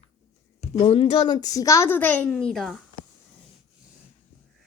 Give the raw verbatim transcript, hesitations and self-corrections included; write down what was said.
먼저는 지가드대입니다.